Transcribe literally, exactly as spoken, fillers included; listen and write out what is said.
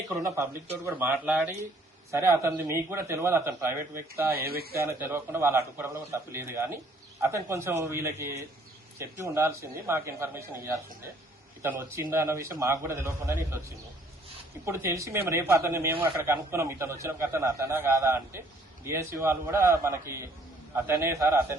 ఇక్కడ ఉన్న పబ్లిక్ తోటి కూడా మాట్లాడి, సరే అతన్ని మీకు కూడా తెలియదు, అతను ప్రైవేట్ వ్యక్తా ఏ వ్యక్తి అని తెలియకుండా వాళ్ళు అడ్డుకోవడంలో కూడా తప్పు లేదు. కానీ అతను కొంచెం వీళ్ళకి చెప్పి ఉండాల్సింది, మాకు ఇన్ఫర్మేషన్ ఇవ్వాల్సిందే. ఇతను వచ్చిందా అన్న విషయం మాకు కూడా తెలియకుండానే ఇట్లా వచ్చింది. ఇప్పుడు తెలిసి మేము రేపు అతన్ని మేము అక్కడ కనుక్కున్నాం, ఇతను వచ్చిన అతను అతనా కాదా అంటే డిఎస్సి వాళ్ళు కూడా మనకి అతనే సార్ అతనే.